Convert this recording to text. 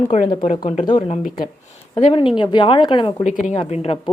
குழந்தை பிறக்குன்றது ஒரு நம்பிக்கை. அதே மாதிரி நீங்கள் வியாழக்கிழமை குளிக்கிறீங்க அப்படின்றப்போ.